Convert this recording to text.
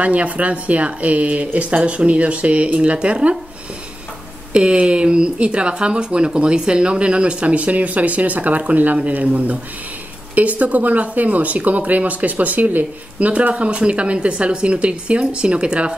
España, Francia, Estados Unidos e Inglaterra. Y trabajamos, bueno, como dice el nombre, ¿no?, nuestra misión y nuestra visión es acabar con el hambre en el mundo. ¿Esto cómo lo hacemos y cómo creemos que es posible? No trabajamos únicamente en salud y nutrición, sino que trabajamos